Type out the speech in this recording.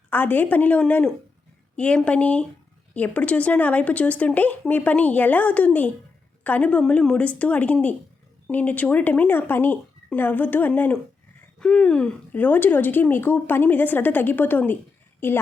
అదే పనిలో ఉన్నాను. ఏం పని? ఎప్పుడు చూసినా నా వైపు చూస్తుంటే మీ పని ఎలా అవుతుంది? కనుబొమ్మలు ముడుస్తూ అడిగింది. నిన్ను చూడటమే నా పని, నవ్వుతూ అన్నాను. రోజు రోజుకి మీకు పని మీద శ్రద్ధ తగ్గిపోతోంది. ఇలా.